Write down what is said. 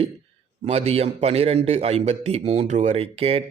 மதியம் 12:53 வரை.